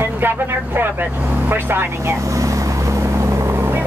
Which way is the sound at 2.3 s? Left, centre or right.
Right.